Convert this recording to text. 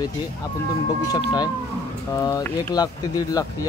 येथे आपण तुम्ही बघू शकताय, 1 लाख ते 1.5 लाख.